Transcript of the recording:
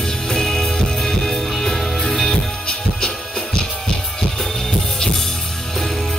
(no speech)